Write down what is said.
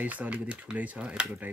Size त अलिकति ठुलै छ, यत्रो टाइप।